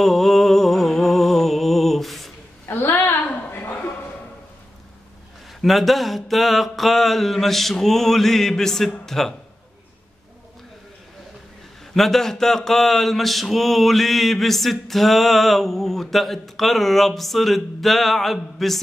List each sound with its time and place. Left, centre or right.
0.0 s music: centre
2.7 s a sound: left
5.6 s mantra: centre
11.9 s mantra: centre